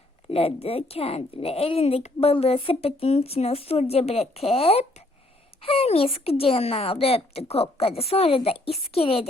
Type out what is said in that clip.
Kendini elindeki balığı sepetin içine usulca bırakıp Hermias kucağına aldı, öptü, kokladı. Sonra da iskelede.